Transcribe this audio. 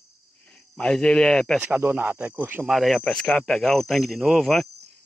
Mas ele é pescador nato, é acostumado aí a pescar, pegar o tanque de novo, né?